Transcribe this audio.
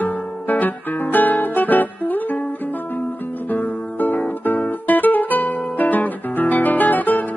(no speech)